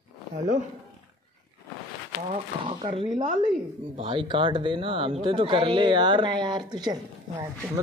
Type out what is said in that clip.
Hello, हाँ, कहाँ कर रही लाली? भाई काट देना, हमते तो कर ले यार। ना यार, तू चल।